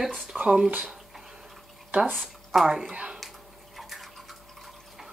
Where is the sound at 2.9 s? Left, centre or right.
Right.